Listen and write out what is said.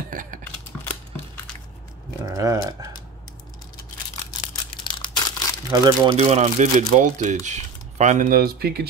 All right. How's everyone doing on Vivid Voltage? Finding those Pikachu?